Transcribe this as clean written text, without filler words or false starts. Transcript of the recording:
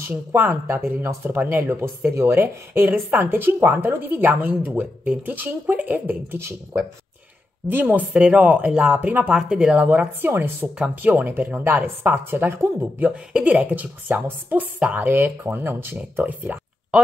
50 per il nostro pannello posteriore e il restante 50 lo dividiamo in due, 25 e 25. Vi mostrerò la prima parte della lavorazione su campione per non dare spazio ad alcun dubbio e direi che ci possiamo spostare con uncinetto e filato. Ho